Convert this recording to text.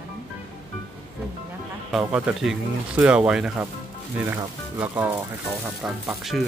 4นะคะ เราก็จะทิ้งเสื้อไว้นะครับ นี่นะครับ แล้วก็ให้เขาทำการปักชื่อ